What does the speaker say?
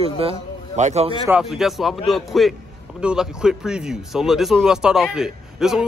Man. Like, comment, subscribe. So guess what? I'm gonna do like a quick preview. So look, this is what we're gonna start off with.